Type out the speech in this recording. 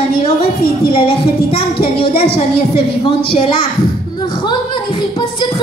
אני לא רציתי ללכת איתם כי אני יודע שאני הסביבון שלך. נכון, ואני חיפשתי אותך.